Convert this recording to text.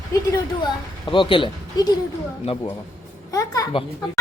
വീട്ടിലോട്ട് പോവാ. അപ്പോൾ ഓക്കെ അല്ലേ? വീട്ടിലോട്ട് പോവാ. എന്നാ പോവാ, വാ. വാ.